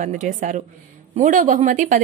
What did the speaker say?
అందజేశారు. మూడో బహుమతి 10.